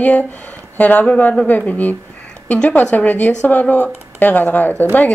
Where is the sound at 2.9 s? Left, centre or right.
Left.